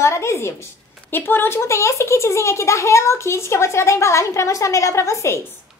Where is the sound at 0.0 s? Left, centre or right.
Left.